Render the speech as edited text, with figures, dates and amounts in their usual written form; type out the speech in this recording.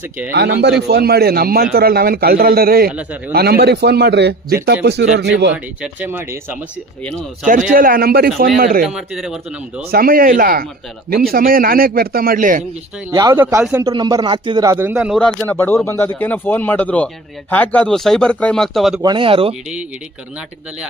ಆ ನಂಬರಿಗೆ ಫೋನ್ ಮಾಡಿ. ನಮ್ಮಂತವ್ರಲ್ಲಿ ನಾವೇನ್ ಕಳ್ರಲ್ರಿ? ಅಲ್ಲ ಸರ್. ಆ ನಂಬರಿಗೆ ಫೋನ್ ಮಾಡ್ರಿ. ದಿಕ್ ತಪ್ಪಿಸಿರೋರು ನೀವು. ಚರ್ಚೆ ಮಾಡಿ ಸಮಸ್ಯೆ ಏನು. ಚರ್ಚೆ ಇಲ್ಲ, ಆ ನಂಬರಿಗೆ ಫೋನ್ ಮಾಡ್ರಿ. ಅರ್ಥ ಮಾಡ್ತಿದ್ರೆ ಹೊರತು ನಮ್ದು ಸಮಯ ಇಲ್ಲ. ಮಾಡ್ತಾ ಇಲ್ಲ. ನಿಮ್ ಸಮಯ ನಾನೇ ವ್ಯರ್ಥ ಮಾಡ್ಲಿ? ನಿಮ್ಗೆ ಇಷ್ಟ ಇಲ್ಲ. ಯಾವ್ದೋ call centre number ಹಾಕ್ತಿದ್ರ, ಅದರಿಂದ ನೂರಾರು ಜನ ಬಡವರು ಬಂದ ಅದಕ್ಕೇನೋ ಫೋನ್ ಮಾಡಿದ್ರು, ಹ್ಯಾಕ್ ಆದ್ವು, ಸೈಬರ್ ಕ್ರೈಮ್ ಆಗ್ತಾವ, ಅದಕ್ಕೆ ಹೊಣೆ ಯಾರು? ಇಡೀ ಕರ್ನಾಟಕದಲ್ಲೇ.